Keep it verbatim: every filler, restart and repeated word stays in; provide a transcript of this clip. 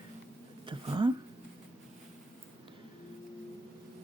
Два.